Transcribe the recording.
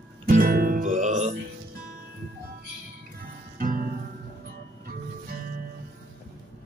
Over.